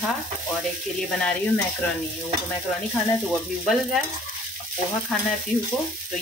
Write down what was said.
और एक के लिए बना रही हूँ मैक्रोनी, उनको मैक्रोनी खाना है तो वो अभी उबल रहा है। पोहा खाना है पीहू को, तो।